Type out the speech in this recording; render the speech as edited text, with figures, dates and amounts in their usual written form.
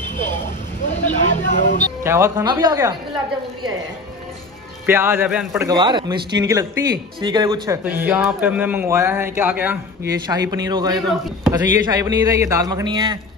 क्या बात, खाना भी आ गया? गुलाब जामुन भी आया है। प्याज है अनपढ़ गवार, मिष्टी इनकी लगती सीख रहे कुछ। तो यहाँ पे हमने मंगवाया है क्या क्या, ये शाही पनीर होगा ये तो। अच्छा ये शाही पनीर है, ये दाल मखनी है।